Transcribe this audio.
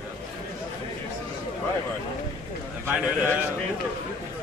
Wanneer?